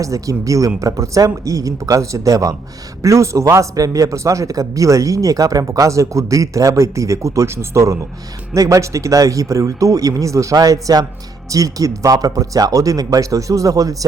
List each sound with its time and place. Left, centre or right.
0.0 s speech: right